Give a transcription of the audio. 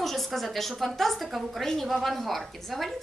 Можу сказати, що фантастика в Україні в авангарді. Взагалі.